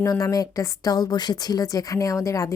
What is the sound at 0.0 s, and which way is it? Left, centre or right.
A woman's voice, left.